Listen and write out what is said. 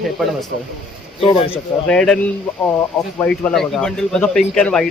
हे पण मस्त आहे. तो बघू शकता, red and of white वाला बघा, मतलब pink and white.